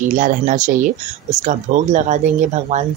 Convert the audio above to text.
गीला रहना चाहिए, उसका भोग लगा देंगे भगवान।